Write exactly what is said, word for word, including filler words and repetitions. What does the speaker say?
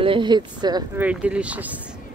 It's uh, very delicious.